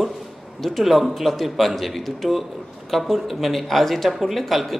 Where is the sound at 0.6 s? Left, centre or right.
Centre.